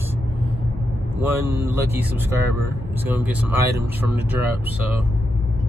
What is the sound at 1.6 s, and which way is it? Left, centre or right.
Speech, centre.